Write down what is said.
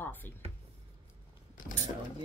Coffee. Well,